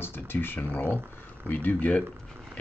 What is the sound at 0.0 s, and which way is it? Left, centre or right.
Speech, left.